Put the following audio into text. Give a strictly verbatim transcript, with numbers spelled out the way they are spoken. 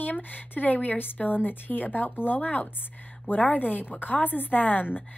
Today we are spilling the tea about blowouts. What are they? What causes them?